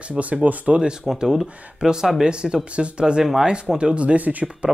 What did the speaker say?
Se você gostou desse conteúdo, para eu saber se eu preciso trazer mais conteúdos desse tipo para